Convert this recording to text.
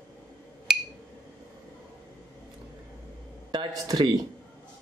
Touch 3.